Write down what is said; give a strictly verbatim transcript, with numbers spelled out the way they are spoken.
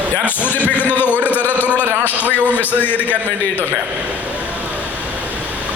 ഞാൻ സൂചിപ്പിക്കുന്നത് ഒരു തരത്തിലുള്ള രാഷ്ട്രീയവും വിശദീകരിക്കാൻ വേണ്ടിയിട്ടല്ല.